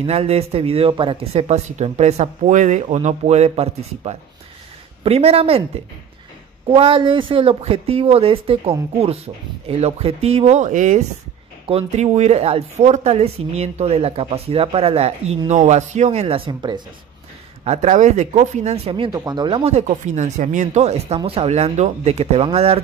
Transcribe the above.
Final de este video para que sepas si tu empresa puede o no puede participar. Primeramente, ¿cuál es el objetivo de este concurso? El objetivo es contribuir al fortalecimiento de la capacidad para la innovación en las empresas a través de cofinanciamiento. Cuando hablamos de cofinanciamiento, estamos hablando de que te van a dar